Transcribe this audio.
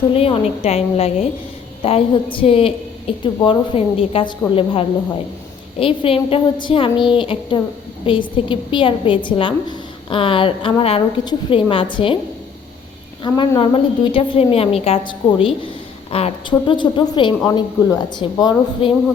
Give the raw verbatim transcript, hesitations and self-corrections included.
আসলেই অনেক টাইম লাগে, তাই হচ্ছে একটু বড় ফ্রেম দিয়ে কাজ করলে ভালো হয়। এই ফ্রেমটা হচ্ছে আমি একটা পেজ থেকে পিয়ার পেয়েছিলাম, আর আমার আরও কিছু ফ্রেম আছে। আমার নর্মালি দুইটা ফ্রেমে আমি কাজ করি, আর ছোট ছোট ফ্রেম অনেকগুলো আছে। বড় ফ্রেম।